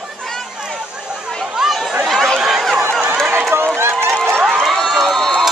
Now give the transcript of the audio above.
There you go. There you go. There you go.